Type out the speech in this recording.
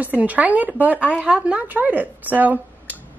In trying it, but I have not tried it. So.